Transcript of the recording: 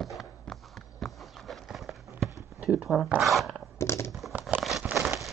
225.